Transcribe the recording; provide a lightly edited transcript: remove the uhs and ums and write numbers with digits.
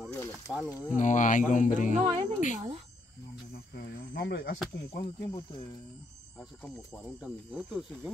No hay, hombre. No hay nada. No, hombre, no creo yo. No, hombre, ¿hace como cuánto tiempo te...? Hace como 40 minutos. Yo